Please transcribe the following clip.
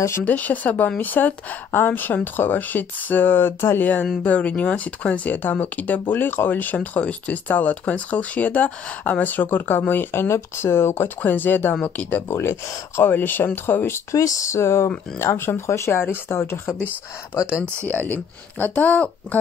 შესაბამისად, ამ შემთხვევაშიც ძალიან ბევრი ნიუანსი თქვენზეა დამოკიდებული, ყოველი შემთხვევისთვის ძალა თქვენს ხელშია და ამას როგორ გამოიყენებთ, უკვე თქვენზეა დამოკიდებული. ყოველი შემთხვევისთვის ამ შემთხვევაში არის დაოჯახების პოტენციალი და.